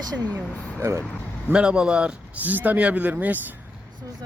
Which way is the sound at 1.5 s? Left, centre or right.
Centre.